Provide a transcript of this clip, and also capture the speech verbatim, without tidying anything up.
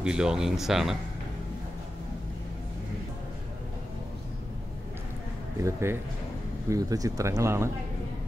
Belongings ആണ്. ഇതൊക്കെ വിവിധ ചിത്രങ്ങളാണ്.